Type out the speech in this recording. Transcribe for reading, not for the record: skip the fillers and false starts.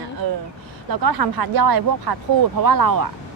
เออแล้วก็ทำ part ย่อยพวก part พูด เพราะว่าเราอ่ะ